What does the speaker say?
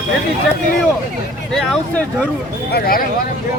જેથી ચકલીઓ તે આવશે જરૂર.